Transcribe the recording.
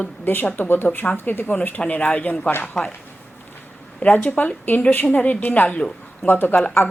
দেশাত্মবোধক সাংস্কৃতিক অনুষ্ঠানের আয়োজন করা হয়। রাজ্যপাল ইন্দ্রসেনা রেড্ডি নাল্লু গতকাল।